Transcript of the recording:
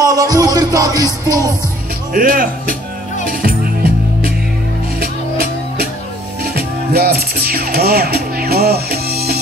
Wat moet er dan is poef? Yeah. Ja. Ah, ah.